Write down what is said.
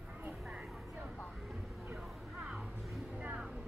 199号到。